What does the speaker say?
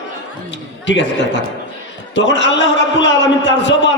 ঠিক আছে, থাক। তখন আল্লাহ রাব্বুল আলামিন তার জবান।